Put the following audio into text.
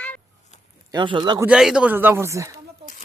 এখন সজনা খুঁজাই তো সজনা পড়ছে।